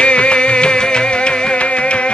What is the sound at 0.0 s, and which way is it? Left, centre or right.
Music, left.